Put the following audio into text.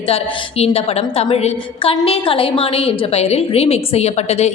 இந்த படம் தமிழில் கண்ணே கலைமானே என்ற பெயரில் ரீமேக் செய்யப்பட்டது.